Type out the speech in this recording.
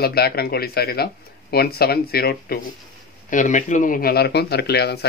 Black rangoli sorry தான். 1702. இதோட material வந்து உங்களுக்கு நல்லாயிருக்கும். இருக்கு இல்லையா, அதான்.